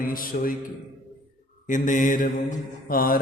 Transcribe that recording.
ഈശോയ്ക്ക് എന്നേരവും.